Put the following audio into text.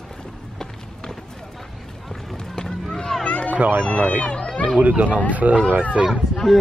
Prime Lake. It would have gone on further, I think.